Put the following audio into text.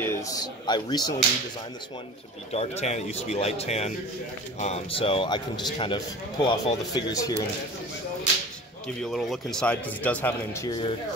I recently redesigned this one to be dark tan. It used to be light tan. So I can just kind of pull off all the figures here and give you a little look inside because it does have an interior.